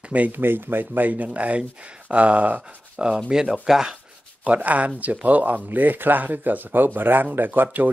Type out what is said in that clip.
ក្មេងៗថ្មីថ្មីនឹងឯង មានឱកាសគាត់អានសៀវភៅអង់គ្លេសខ្លះ ឬក៏សៀវភៅបារាំងដែលគាត់ចូល។